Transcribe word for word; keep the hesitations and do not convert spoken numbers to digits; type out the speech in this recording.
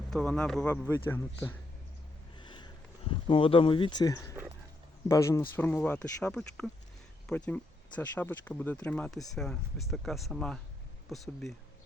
То вона була б витягнута. В молодому віці бажано сформувати шапочку, потім ця шапочка буде триматися ось така сама по собі.